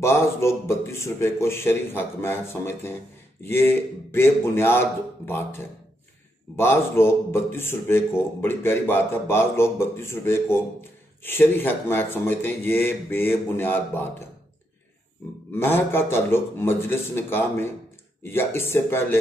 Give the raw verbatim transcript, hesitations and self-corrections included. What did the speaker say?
बाज़ लोग बत्तीस रुपये को शरई हक महर समझते हैं, ये बेबुनियाद बात है। बाज़ लोग बत्तीस रुपये को, बड़ी प्यारी बात है, बाज़ लोग बत्तीस रुपये को शरई हक महर समझते हैं, ये बेबुनियाद बात है। महर का ताल्लुक मजलिस निकाह में या इससे पहले।